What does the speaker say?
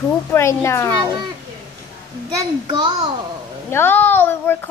Poop right now. Then go. No, we're.